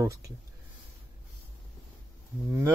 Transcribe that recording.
Русские.